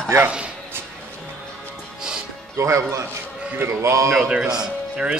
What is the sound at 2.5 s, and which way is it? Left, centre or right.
Speech, right.